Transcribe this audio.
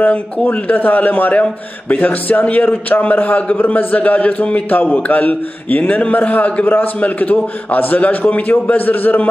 እንቁ ልደታ ለማርያም ቤተክርስቲያን የሩጫ መርሃ ግብር መዘጋጀቱም ይታወቃል። ይህንን መርሃ ግብር አስመልክቶ አዘጋጅ ኮሚቴው በዝርዝር።